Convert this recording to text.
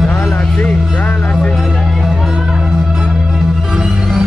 Galaxy, Galaxy.